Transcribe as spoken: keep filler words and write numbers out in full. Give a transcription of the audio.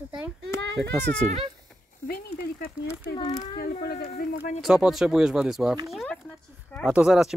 Tutaj. Jak na Sycylii. Wyjmij delikatnie z tej doniczki, ale polega, wyjmowanie Co potrzebujesz, Władysław? Musisz tak naciskać. A to zaraz ci.